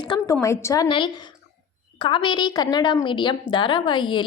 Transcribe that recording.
Welcome to my channel. Kaveri Kannada medium ಧಾರಾವಾಹಿಯಲ್ಲಿ.